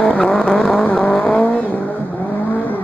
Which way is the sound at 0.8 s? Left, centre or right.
Left.